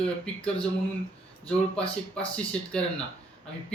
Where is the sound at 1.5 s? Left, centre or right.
Centre.